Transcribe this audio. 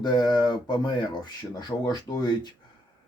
Буде ПМРовщина, що влаштують.